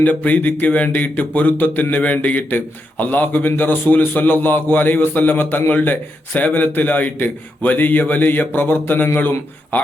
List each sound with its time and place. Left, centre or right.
0.0 s a man's voice: left